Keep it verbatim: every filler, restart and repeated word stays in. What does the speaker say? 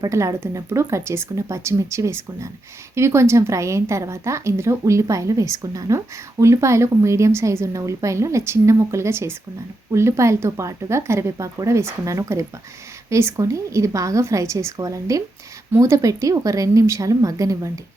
చిటపటలాడుతున్నప్పుడు cut చేసుకున్న పచ్చిమిర్చి వేసుకున్నాను. ఇవి కొంచెం ఫ్రై అయిన తర్వాత ఇందులో ఉల్లిపాయలు వేసుకున్నాను. ఉల్లిపాయలు ఒక మీడియం సైజు ఉన్న ఉల్లిపాయలను ఇలా చిన్న ముక్కలుగా చేసుకున్నాను. ఉల్లిపాయలతో పాటుగా కరివేపాకు కూడా వేసుకున్నాను. ఒక రెబ్బ వేసుకొని ఇది బాగా ఫ్రై చేసుకోవాలండి. మూత పెట్టి ఒక రెండు నిమిషాలు మగ్గనివ్వండి.